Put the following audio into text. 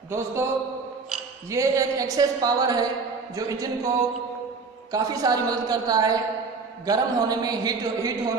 दोस्तों, ये एक एक्सेस पावर है जो इंजन को काफ़ी सारी मदद करता है गर्म होने में, हीट होने।